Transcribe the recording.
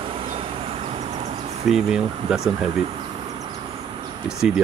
Female doesn't have it. You see the